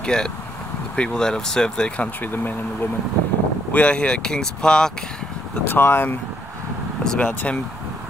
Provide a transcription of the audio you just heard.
Get the people that have served their country, the men and the women. We are here at Kings Park. The time is about 10.